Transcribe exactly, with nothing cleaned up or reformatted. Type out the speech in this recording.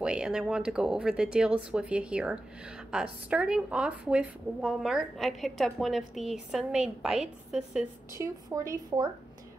And I want to go over the deals with you here. Uh, starting off with Walmart, I picked up one of the Sun-Maid Bites. This is two forty-four.